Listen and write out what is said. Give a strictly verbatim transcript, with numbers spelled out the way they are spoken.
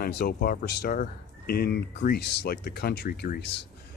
Soap opera star in Greece, like the country Greece.